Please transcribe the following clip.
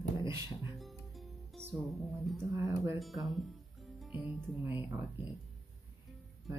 Talaga siya. So, kung andito ka, welcome into my outlet.